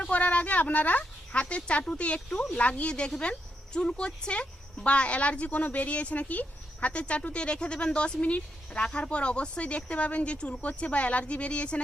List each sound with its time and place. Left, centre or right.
0.0 s speech: left